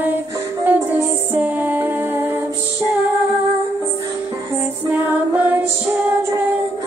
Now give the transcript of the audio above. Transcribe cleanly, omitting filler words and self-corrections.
And deceptions. But now my children.